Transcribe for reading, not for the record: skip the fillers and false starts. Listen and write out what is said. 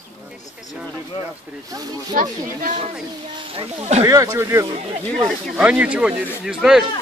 А я чего лезу? Они чего, не знаешь?